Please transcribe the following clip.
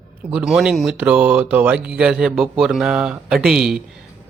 Good morning મિત્રો, તો વાગી ગયા છે બપોરના 2:30.